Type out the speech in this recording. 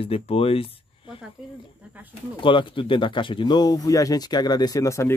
Depois. Botar tudo dentro da caixa de novo. Coloque tudo dentro da caixa de novo. E a gente quer agradecer nossa amiga.